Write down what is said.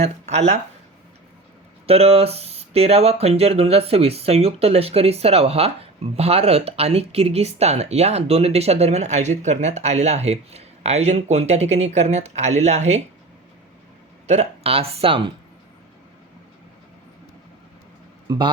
आला? तर 13वा खंजर 2026 संयुक्त लष्करी सराव हा भारत आणि किर्गिस्तान या दोन्ही देशादरम्यान आयोजित करण्यात आलेला आहे. आयोजन कोणत्या ठिकाणी करण्यात आलेलं आहे? तर आसाम.